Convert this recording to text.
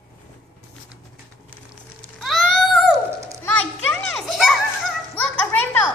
Oh my goodness! Look, a rainbow.